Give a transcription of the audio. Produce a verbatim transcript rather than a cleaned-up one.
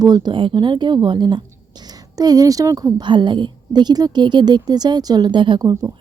বলতো, এখন আর কেউ বলে না। তো এই জিনিসটা আমার খুব ভাল লাগে। দেখি তো কে কে দেখতে চায়, চলো দেখা করব।